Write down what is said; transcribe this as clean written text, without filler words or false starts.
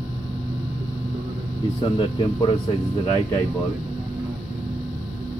This on the temporal side is the right eyeball.